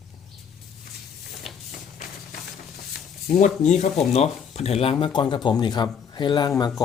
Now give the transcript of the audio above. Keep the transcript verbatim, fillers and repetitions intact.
งวดนี้ครับผมเนาะเพิ่นให้ล่างมาก่อนครับผมนี่ครับให้ล่างมาก่อน